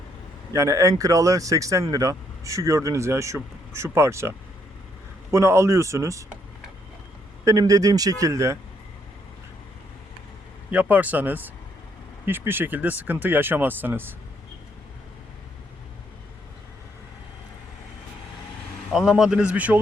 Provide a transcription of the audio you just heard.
Yani en kralı 80 lira. Şu gördüğünüz ya şu parça. Bunu alıyorsunuz. Benim dediğim şekilde yaparsanız hiçbir şekilde sıkıntı yaşamazsınız. Anlamadığınız bir şey olur.